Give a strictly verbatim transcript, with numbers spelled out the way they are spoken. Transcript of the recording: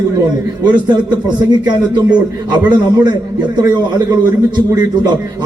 ഒരു സ്ഥലത്ത് പ്രസംഗിക്കാൻ എത്തുമ്പോൾ അവിടെ നമ്മുടെ എത്രയോ ആളുകൾ ഒരുമിച്ച് കൂടിയിട്ടുണ്ടാവും.